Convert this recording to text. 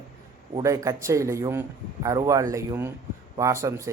உடை கச்சையிலையும் அருவாள்லையும் வாசம்.